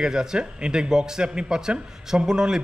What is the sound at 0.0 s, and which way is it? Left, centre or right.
Speech, centre.